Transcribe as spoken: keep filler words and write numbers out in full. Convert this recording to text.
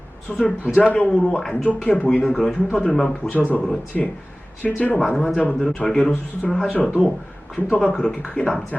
수술 부작용으로 안 좋게 보이는 그런 흉터들만 보셔서 그렇지 실제로 많은 환자분들은 절개로 수술을 하셔도 흉터가 그렇게 크게 남지